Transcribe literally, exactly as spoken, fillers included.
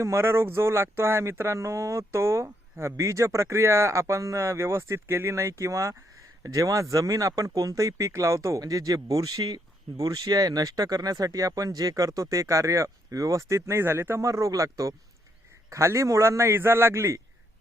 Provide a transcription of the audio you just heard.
मररोग जो लागतो आहे मित्रांनो, तो बीज प्रक्रिया आपण व्यवस्थित केली नाही किंवा जेव्हा जमीन आपण कोणतंही पीक लावतो, म्हणजे जे बुरशी बुरशी आहे नष्ट करण्यासाठी आपण जे करतो ते कार्य व्यवस्थित नाही झाले तर मर रोग लागतो. खाली मुळांना इजा लागली.